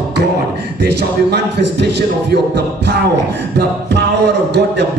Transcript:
God. There shall be manifestation of the power of God, the